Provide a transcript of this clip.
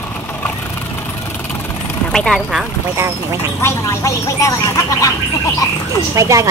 Quay tơ cũng khổ, quay tơ này quay hành. Quay mà ngồi, quay tơ mà ngồi khóc ròng ròng. Quay tơ.